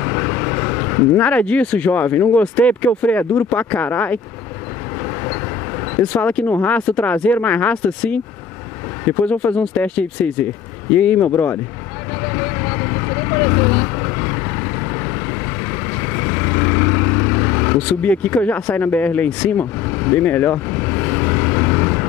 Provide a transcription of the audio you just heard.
Nada disso, jovem. Não gostei porque o freio é duro pra caralho. Eles falam que não rasta o traseiro, mas rasta sim. Depois eu vou fazer uns testes aí pra vocês verem. E aí, meu brother? Vou subir aqui que eu já saio na BR lá em cima, bem melhor.